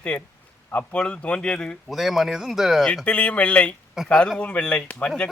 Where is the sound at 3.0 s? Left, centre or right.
Centre.